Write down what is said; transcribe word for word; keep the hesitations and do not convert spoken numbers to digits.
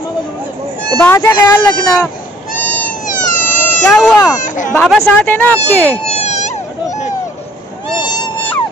बात है, ख्याल रखना। क्या हुआ? बाबा साथ है ना आपके?